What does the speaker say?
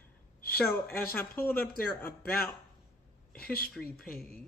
So as I pulled up their About History page,